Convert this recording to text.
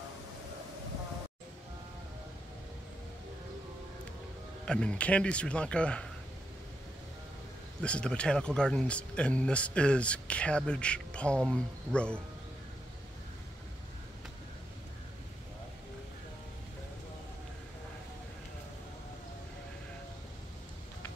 I'm in Kandy, Sri Lanka. This is the Botanical Gardens, and this is Cabbage Palm Row.